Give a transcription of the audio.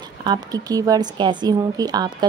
आपकी कीवर्ड्स कैसी हों कि आपका।